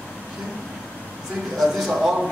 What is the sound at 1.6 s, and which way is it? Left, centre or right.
Speech, centre.